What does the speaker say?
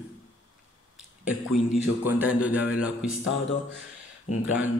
E quindi sono contento di averlo acquistato. Un grande.